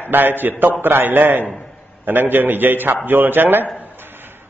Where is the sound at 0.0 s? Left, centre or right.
Right.